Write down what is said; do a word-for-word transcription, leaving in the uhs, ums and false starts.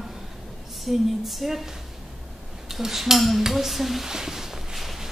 Синий цвет, толщина ноль восемь.